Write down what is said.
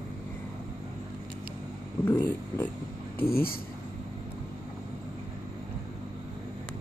Do it like this.